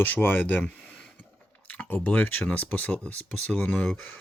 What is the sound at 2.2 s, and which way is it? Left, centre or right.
Speech, left.